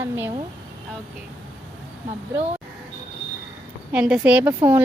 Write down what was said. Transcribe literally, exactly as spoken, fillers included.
మేము. ఓకే. మా బ్రో ఎంతసేపు ఫోన్.